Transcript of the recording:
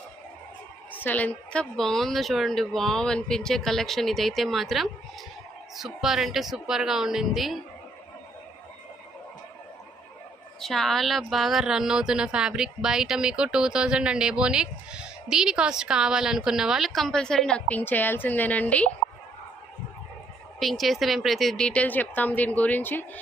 అసలు ఎంత బాగుందో చూడండి. వావ్ అనిపించే కలెక్షన్ ఇదైతే మాత్రం. సూపర్ అంటే సూపర్గా ఉండింది. చాలా బాగా రన్ అవుతున్న ఫ్యాబ్రిక్. బయట మీకు 2000 అండ్ ఎబోనే. దీని కాస్ట్ కావాలనుకున్న వాళ్ళు కంపల్సరీ నాకు పింగ్ చేయాల్సిందేనండి. పింగ్ చేస్తే మేము ప్రతి డీటెయిల్స్ చెప్తాం దీని గురించి.